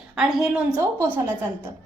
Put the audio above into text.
आणि हे लोणचं उपवासाला चालतं.